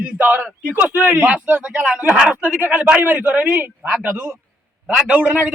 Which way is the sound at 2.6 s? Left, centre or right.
Right.